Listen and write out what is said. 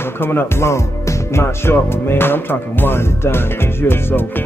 I'm coming up long, not short one, man. I'm talking wine and dine, 'cause you're so.